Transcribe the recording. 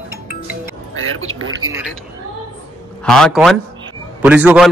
अरे यार कुछ बोल क्यों नहीं रहे तुम? हाँ कौन? पुलिस को कॉल।